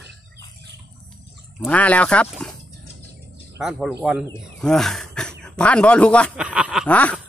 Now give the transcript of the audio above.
มาแล้วครับ พานพ่อลูกอ่อน พานพ่อลูกอ่อน ฮะ